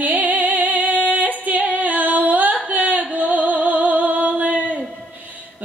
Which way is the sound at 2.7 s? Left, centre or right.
Right.